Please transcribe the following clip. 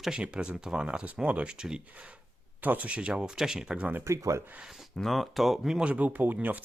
Wcześniej prezentowany, a to jest młodość, czyli to, co się działo wcześniej, tak zwany prequel, no to mimo że był południowcem,